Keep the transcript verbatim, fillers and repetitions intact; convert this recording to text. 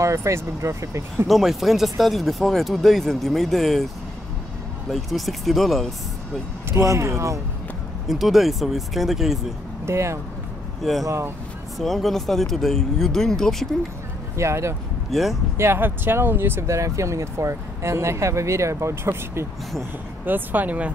Or Facebook dropshipping. No, my friend just started before uh, two days and he made uh, like two sixty dollars, like two hundred Damn. in two days. So it's kind of crazy. Damn. Yeah. Wow. So I'm gonna study today. You doing dropshipping? Yeah, I do. Yeah. Yeah, I have channel on YouTube that I'm filming it for, and I Oh. have a video about dropshipping. That's funny, man.